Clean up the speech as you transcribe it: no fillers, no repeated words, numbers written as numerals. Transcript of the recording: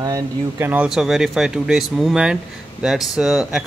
And you can also verify today's movement. That's